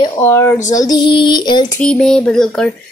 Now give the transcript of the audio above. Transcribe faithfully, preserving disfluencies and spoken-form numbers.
और जल्दी ही L three में बदलकर।